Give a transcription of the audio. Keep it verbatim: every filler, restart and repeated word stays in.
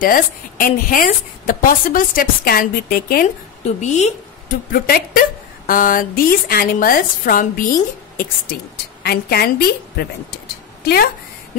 And hence the possible steps can be taken to be to protect uh, these animals from being extinct and can be prevented. Clear?